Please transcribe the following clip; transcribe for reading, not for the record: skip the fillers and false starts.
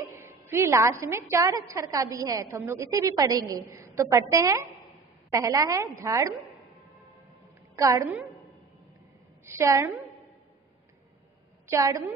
फिर लास्ट में 4 अक्षर का भी है, तो हम लोग इसे भी पढ़ेंगे। तो पढ़ते हैं। पहला है धर्म, कर्म, शर्म, चर्म।